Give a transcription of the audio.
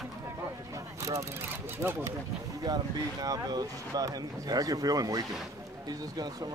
You got him beat now, Bill. It's just about him. Yeah, I can feel him weakening. He's just gonna swim.